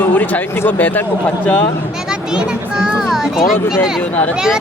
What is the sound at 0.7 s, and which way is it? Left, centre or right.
Speech, left.